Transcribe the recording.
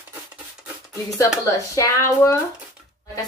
Give yourself a little shower. Like I